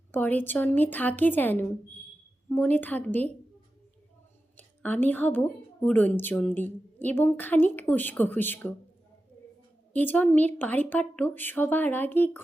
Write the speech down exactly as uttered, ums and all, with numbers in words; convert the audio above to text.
পরের জন্মে থাকে যেন মনে থাকবে। আমি হব উড়নচণ্ডী এবং খানিক উস্কো খুস্কো। এ জন্মের পারিপাট্য সবার আগে।